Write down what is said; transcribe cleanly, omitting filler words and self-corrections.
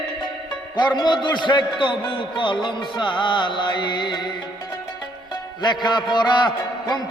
কর্মদোষে তবু কলম চালাই, লেখাপড়া কম।